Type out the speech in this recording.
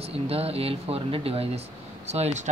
In the AL400 devices. So I'll start.